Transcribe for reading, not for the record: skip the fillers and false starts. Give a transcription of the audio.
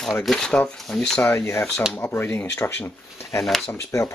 All the good stuff. On this side you have some operating instruction and some spare.